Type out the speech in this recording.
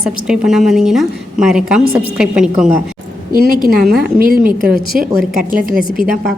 Subscribe பண்ணாமல் இருந்தீங்கன்னா மறக்காமல் சப்ஸ்கிரைப் பண்ணிக்கோங்க. இன்றைக்கி நாம் மீல் மேக்கர் வச்சு ஒரு கட்லெட் ரெசிபி தான் பார்க்க.